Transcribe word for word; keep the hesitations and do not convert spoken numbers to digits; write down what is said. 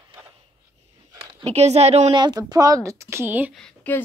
Because I don't have the product key. Because